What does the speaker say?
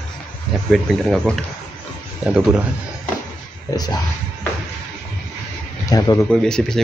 यहाँ पे बैडमिंटन का कोर्ट यहाँ पे पूरा है ऐसा। यहाँ पे अगर कोई भी ऐसे पीछे।